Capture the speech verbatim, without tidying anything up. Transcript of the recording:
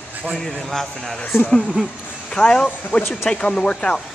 Pointing and laughing at us. So. Kyle, what's your take on the workout?